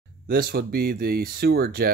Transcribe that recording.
This would be the sewer jet.